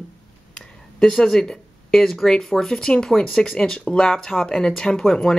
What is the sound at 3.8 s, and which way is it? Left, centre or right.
Speech, left.